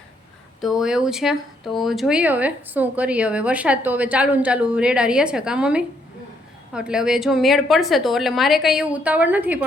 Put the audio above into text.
તો એવું છે, તો જોઈએ હવે શું કરીએ. હવે વરસાદ તો હવે ચાલુ ને ચાલુ રેડા રહે છે, કાં મમ્મી? એટલે હવે જો મેળ પડશે તો, એટલે મારે કંઈ એવું ઉતાવળ નથી. પણ.